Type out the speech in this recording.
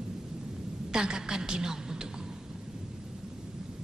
Tangkapkan Kinong untukku.